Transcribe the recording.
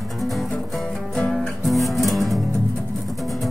(no speech)